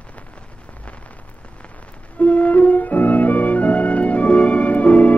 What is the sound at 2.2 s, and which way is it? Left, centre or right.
Music, left.